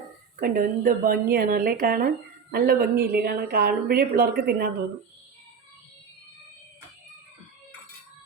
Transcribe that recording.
കണ്ടോ, എന്ത് ഭംഗിയാണല്ലേ കാണാൻ. നല്ല ഭംഗിയില്ലേ കാണാൻ? കാണുമ്പോഴേ പിള്ളേർക്ക് തിന്നാൻ തോന്നും.